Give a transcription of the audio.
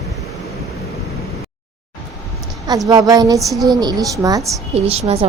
আজ বাবা এনেছিলেন ইলিশ মাছ। ইলিশ মাছ।